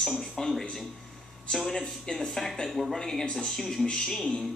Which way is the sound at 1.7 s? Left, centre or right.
Centre.